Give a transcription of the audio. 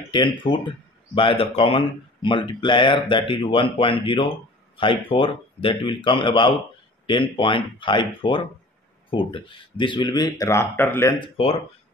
10 foot by the common multiplier, that is 1.054, that will come about 10.54 foot. This will be rafter length for